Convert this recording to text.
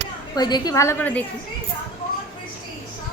ওই দেখি, ভালো করে দেখি।